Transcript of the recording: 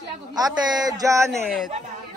Ate Janet.